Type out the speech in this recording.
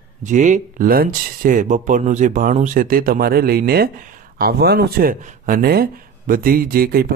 જે લંચ છે, બપોરનું જે ભાણું છે તે તમારે લઈને આવવાનું છે અને બધી જે કંઈ પણ.